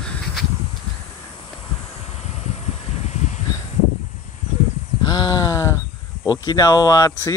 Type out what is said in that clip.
はあ、沖縄は梅